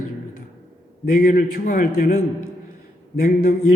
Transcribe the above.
줍니다. 4개를 추가할 때는 냉동.